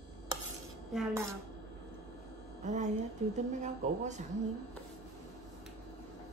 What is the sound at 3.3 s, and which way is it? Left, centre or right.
Speech, right.